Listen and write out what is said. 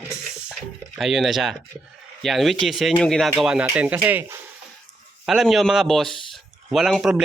Ayun na siya. Yan, which is, yan yung ginagawa natin. Kasi, alam nyo mga boss, walang problema.